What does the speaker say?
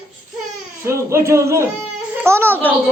Şu an kaç oldu? 10 oldu. Oldu.